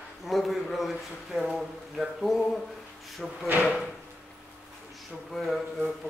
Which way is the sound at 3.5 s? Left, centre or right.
Right.